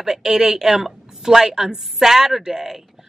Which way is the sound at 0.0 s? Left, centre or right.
Centre.